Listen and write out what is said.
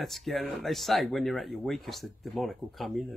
They say when you're at your weakest, the demonic will come in.